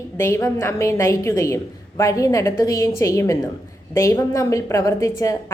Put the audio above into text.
ദൈവം നമ്മെ നയിക്കുകയും വഴി നടത്തുകയും ചെയ്യുമെന്നും ദൈവം നമ്മിൽ പ്രവർത്തിച്ച്.